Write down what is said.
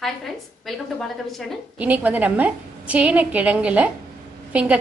Hi friends, welcome to Balakavi channel. இன்னைக்கு வந்து நம்ம சேனக்கிழங்குல ஃபிங்கர்